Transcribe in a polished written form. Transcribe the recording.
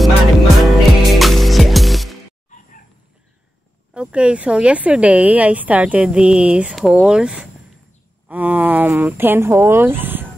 Money, money, yeah. Okay, so yesterday I started these holes, 10 holes.